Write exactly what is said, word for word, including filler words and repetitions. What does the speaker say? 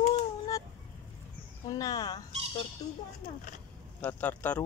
Una, una tortuga, ¿no? La tartaruga.